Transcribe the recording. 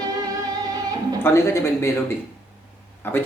ท่อนนี้ก็จะเป็น melodic เอาไป